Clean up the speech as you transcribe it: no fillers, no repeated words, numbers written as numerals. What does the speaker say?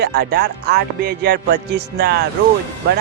18/8/2025ના રોજ.